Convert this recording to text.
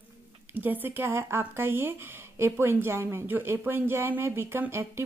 जैसे क्या है आपका ये एपोएंजाइम है, जो एपोएंजाइम है बिकम एक्टिव।